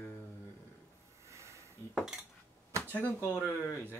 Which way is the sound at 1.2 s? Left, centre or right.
Right.